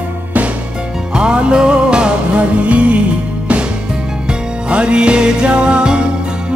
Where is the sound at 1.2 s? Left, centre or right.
Centre.